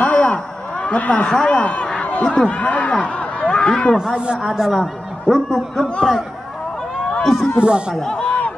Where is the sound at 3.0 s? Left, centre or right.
Left.